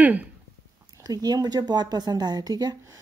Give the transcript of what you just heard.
तो ये मुझे बहुत पसंद आया, ठीक है।